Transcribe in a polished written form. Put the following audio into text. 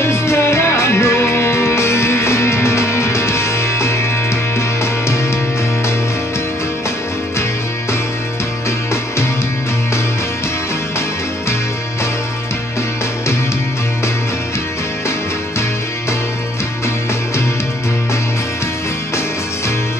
That I know.